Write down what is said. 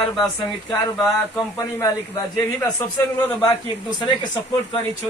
बा, संगीतकार बा, कंपनी मालिक बा, जे भी बा, सबसे अनुरोध बा कि एक दूसरे के सपोर्ट करी।